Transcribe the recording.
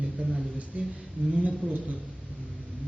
Каналі вести, ну не просто.